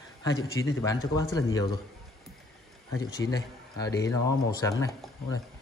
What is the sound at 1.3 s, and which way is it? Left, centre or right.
Speech, centre.